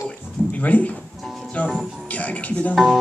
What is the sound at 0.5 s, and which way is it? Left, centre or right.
A man's voice, left.